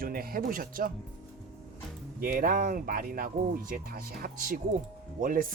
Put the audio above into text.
기존에 해보셨죠? 얘랑 마린하고 이제 다시 합치고 원래.